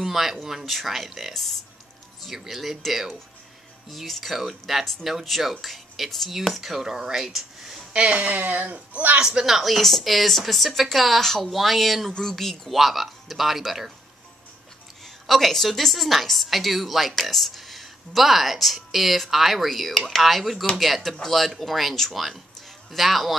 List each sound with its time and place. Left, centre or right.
0.0 s speech: centre
1.3 s speech: centre
2.3 s a woman's voice: centre
8.1 s speech: right
8.6 s a child's voice: right
9.2 s speech: right
9.5 s a woman's voice: centre
11.1 s a woman's voice: centre
12.2 s speech: centre
12.7 s speech: centre
15.2 s a woman's voice: centre
19.7 s a woman's voice: centre